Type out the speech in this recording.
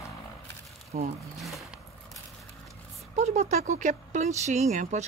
Ó. Pode botar qualquer plantinha, pode